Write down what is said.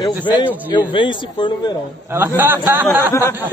Eu venho se for no verão.